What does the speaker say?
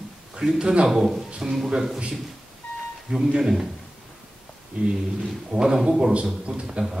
클린턴하고 1996년에 이 공화당 후보로서 붙었다가.